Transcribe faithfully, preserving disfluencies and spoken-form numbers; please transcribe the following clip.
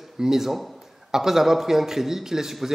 maison après avoir pris un crédit qu'il est supposé